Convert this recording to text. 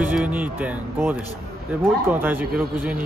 62.5でした。でもう1個の体重計62.